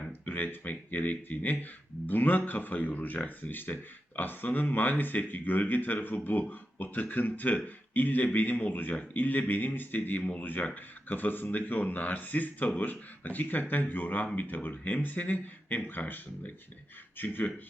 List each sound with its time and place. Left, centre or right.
0.1 s speech: left